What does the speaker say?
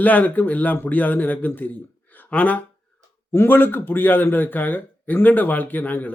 எல்லாருக்கும் எல்லாம் புரியாதுன்னு எனக்கும் தெரியும். ஆனால் உங்களுக்கு புரியாதுன்றதுக்காக எங்கண்ட வாழ்க்கையை நாங்கள்.